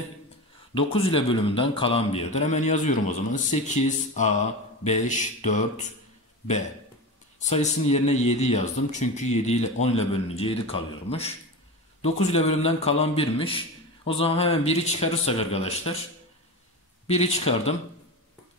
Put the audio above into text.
9 ile bölümünden kalan 1'dir. Hemen yazıyorum o zaman. 8, A, 5, 4, B. Sayısının yerine 7 yazdım. Çünkü 7 ile 10 ile bölününce 7 kalıyormuş. 9 ile bölümden kalan 1'miş. O zaman hemen 1'i çıkarırsak arkadaşlar. 1'i çıkardım.